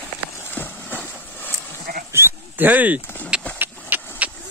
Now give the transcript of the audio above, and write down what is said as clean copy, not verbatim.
Hey.